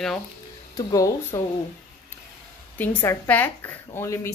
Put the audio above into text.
To go. So things are packed, only.